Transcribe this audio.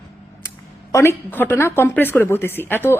অনেক ঘটনা কম্প্রেস করে বলতেছি, এত।